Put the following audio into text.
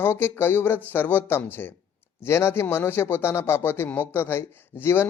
કે કયું વ્રત સર્વોત્તમ છે, જેનાથી મનુષ્ય પોતાના પાપોથી મુક્ત થઈ જીવન.